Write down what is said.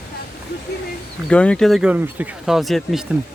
Göynük'te de görmüştük. Tavsiye etmiştim.